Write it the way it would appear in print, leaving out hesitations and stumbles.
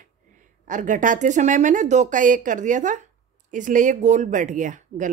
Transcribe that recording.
और घटाते समय मैंने 2 का 1 कर दिया था, इसलिए ये गोल बैठ गया गला।